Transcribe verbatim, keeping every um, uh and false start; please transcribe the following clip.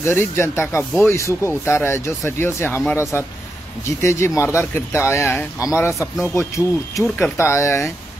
गरीब जनता का वो इशू को उतारा है जो सदियों से हमारा साथ जीते जी मर्डर करता आया है, हमारा सपनों को चूर चूर करता आया है।